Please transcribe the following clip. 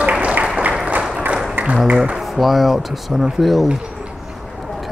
Another fly out to center field.